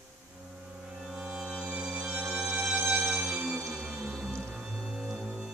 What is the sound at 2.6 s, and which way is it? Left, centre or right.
Music, right.